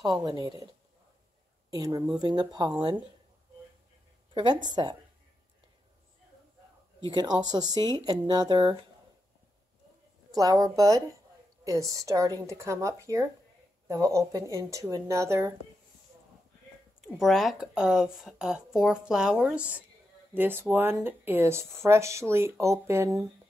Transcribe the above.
Pollinated, and removing the pollen prevents that. You can also see another flower bud is starting to come up here that will open into another bract of four flowers. This one is freshly open.